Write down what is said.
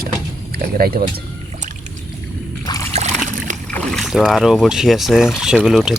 কালকে রাইতে পারছে। তো আরও বড়শি আছে, সেগুলো উঠে।